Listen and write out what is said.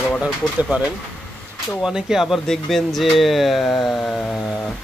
Order করতে পারেন। তো অনেকে আবার দেখবেন যে।